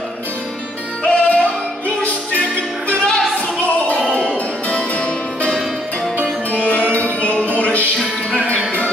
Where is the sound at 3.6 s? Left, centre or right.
Left.